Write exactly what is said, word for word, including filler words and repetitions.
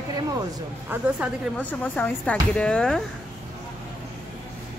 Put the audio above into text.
Cremoso. Adoçado e cremoso, deixa eu mostrar o Instagram.